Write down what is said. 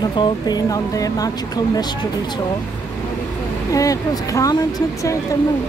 Have all been on their magical mystery tour. It was common to take them.